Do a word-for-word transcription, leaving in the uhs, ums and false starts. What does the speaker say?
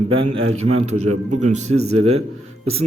Ben Ercüment Hoca. Bugün sizlere ısınma